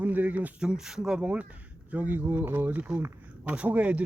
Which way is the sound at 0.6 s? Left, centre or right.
Centre.